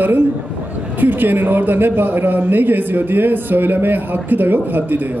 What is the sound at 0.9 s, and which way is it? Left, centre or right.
A man's voice, right.